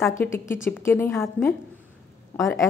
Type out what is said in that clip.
ताकि टिक्की चिपके नहीं हाथ में। और।